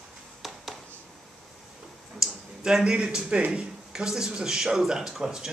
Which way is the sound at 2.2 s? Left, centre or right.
Centre.